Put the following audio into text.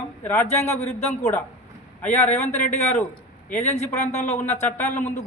రాజ్యాంగ విరుద్ధం కూడా. అయ్యా రేవంత్ రెడ్డి గారు, ఏజెన్సీ ప్రాంతంలో ఉన్న చట్టాలను ముందు.